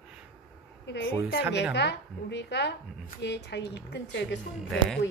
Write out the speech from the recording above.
그러니까 일단 거의 3일에 한 얘가 번? 우리가 얘 자기 입 근처에 이렇게 손 대고.